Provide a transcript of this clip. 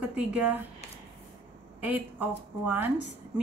Ketiga, Eight of Wands.